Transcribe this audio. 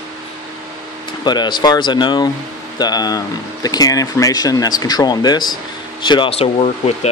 But as far as I know, the CAN information that's controlling this should also work with